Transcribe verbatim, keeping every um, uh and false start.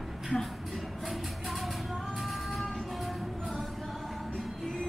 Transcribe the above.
Nah.